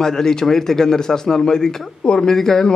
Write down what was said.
Mahadceliyay jamaahiirta Gunners Arsenal. Ma idinka war ma idinka.